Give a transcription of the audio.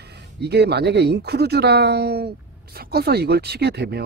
이게 만약에 인크루즈랑 섞어서 이걸 치게 되면